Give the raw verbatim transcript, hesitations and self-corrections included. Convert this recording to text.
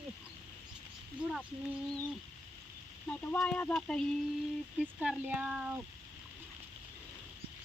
बुडासनी नाही तर वाया जात ही पिसकारल्या.